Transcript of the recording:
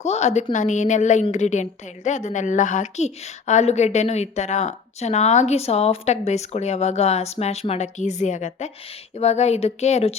ಅದಕ್ಕೆ ನಾನು ಏನೆಲ್ಲ ಇಂಗ್ರೀಡಿಯೆಂಟ್ ಹೇಳಿದೆ ಅದನ್ನೆಲ್ಲ ಹಾಕಿ ಆಲೂಗೆಡ್ಡೆನೂ ಈ ಥರ ಚೆನ್ನಾಗಿ ಸಾಫ್ಟಾಗಿ ಬೇಯಿಸ್ಕೊಳ್ಳಿ. ಆವಾಗ ಸ್ಮ್ಯಾಶ್ ಮಾಡೋಕ್ಕೆ ಈಸಿ ಆಗುತ್ತೆ. ಇವಾಗ ಇದಕ್ಕೆ ರುಚಿ.